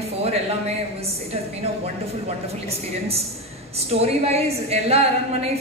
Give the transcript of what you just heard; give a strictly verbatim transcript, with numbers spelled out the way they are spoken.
Four எல்லாமே was it has been a wonderful, wonderful experience. Story wise எல்லா அரண்மனை.